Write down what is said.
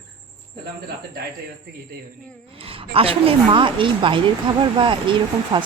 তাহলে আমাদের রাতের ডায়েট এবার থেকে এটাই হবে নাকি? আসলে মা এই বাইরের খাবার বা এইরকম ফাস্ট।